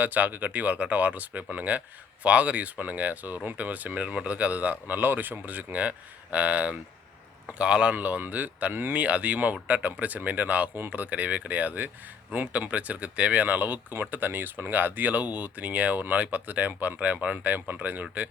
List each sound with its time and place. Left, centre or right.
0.0 s speech: right
7.9 s speech: right
8.7 s speech: right
9.0 s speech: right